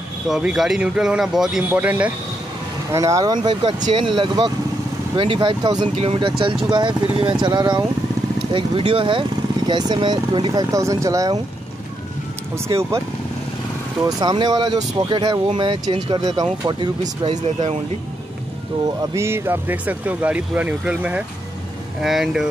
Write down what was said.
तो अभी गाड़ी न्यूट्रल होना बहुत ही इंपॉर्टेंट है। एंड R15 का चेन लगभग 25,000 किलोमीटर चल चुका है, फिर भी मैं चला रहा हूँ। एक वीडियो है कि कैसे मैं 25,000 चलाया हूँ उसके ऊपर। तो सामने वाला जो स्पॉकेट है वो मैं चेंज कर देता हूँ, 40 रुपीज़ प्राइस लेता है ओनली। तो अभी आप देख सकते हो गाड़ी पूरा न्यूट्रल में है। एंड।